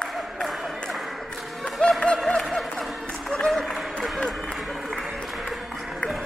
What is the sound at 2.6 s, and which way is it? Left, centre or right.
Music, centre.